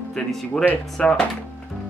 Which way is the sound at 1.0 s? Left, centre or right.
Left.